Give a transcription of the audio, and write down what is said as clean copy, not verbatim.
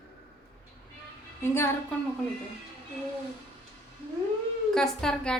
ಹಿಂಗೆ ಹರ್ಕೊಂಡು ಮಕ್ಕೊಂಡಿದ್ದೆ ಕಸ್ತಾರ ಗಾಡಿ.